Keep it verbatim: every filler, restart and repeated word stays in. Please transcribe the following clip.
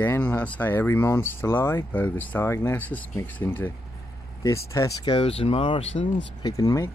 Again, like I say, every monster lie, bogus diagnosis mixed into this Tesco's and Morrison's, pick and mix.